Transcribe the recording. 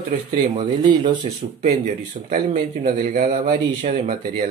Otro extremo del hilo se suspende horizontalmente una delgada varilla de material.